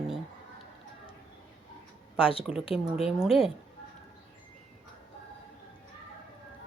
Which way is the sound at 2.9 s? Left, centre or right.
Centre.